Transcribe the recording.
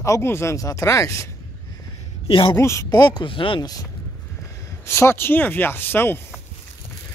Alguns anos atrás, e alguns poucos anos, só tinha aviação.